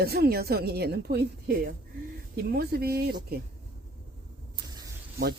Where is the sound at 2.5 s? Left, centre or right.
Right.